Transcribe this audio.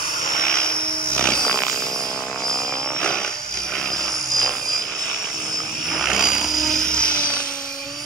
(no speech)